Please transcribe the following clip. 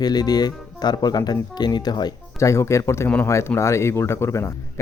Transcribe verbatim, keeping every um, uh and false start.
ফেলে দিয়ে তারপর গানটাকে নিতে হয়। যাই হোক, এরপর থেকে মনে হয় তোমরা আর এই ভুলটা করবে না।